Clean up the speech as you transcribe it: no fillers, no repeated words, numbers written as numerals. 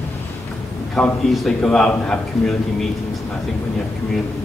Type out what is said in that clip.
You can't easily go out and have community meetings, and I think when you have community